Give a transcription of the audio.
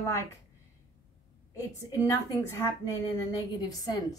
Like nothing's happening in a negative sense.